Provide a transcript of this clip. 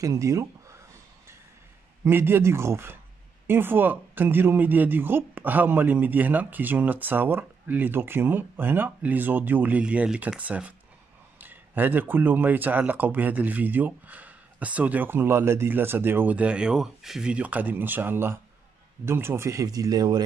كنديرو médias du groupe. Une fois كنديرو médias du groupe، ها هما les médias هنا كيجيونا التصاور، les documents هنا، les audios، les liens اللي كتصيفط. هذا كله ما يتعلق بهذا الفيديو. استودعكم الله الذي لا تضيع ودائعه، في فيديو قادم ان شاء الله. دمتم في حفظ الله.